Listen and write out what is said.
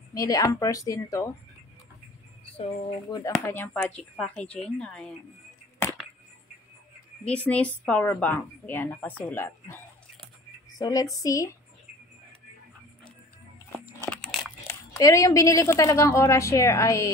Milliamperes din to. So, good ang kanyang packaging. Ayan. Business Power Bank. Ayan, nakasulat. So, let's see. Pero yung binili ko talagang Orashare ay